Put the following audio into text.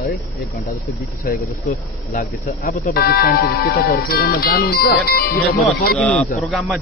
है, एक घन्टा जस्तो बितिसकेको जस्तो लाग्दैछ। अब तपाईँको स्ट्यान्ड के तपाईँहरू प्रोग्राममा जानुहुन्छ कि तपाईँहरू फर्किनुहुन्छ? प्रोग्राममा।